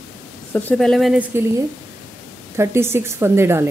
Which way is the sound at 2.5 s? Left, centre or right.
Centre.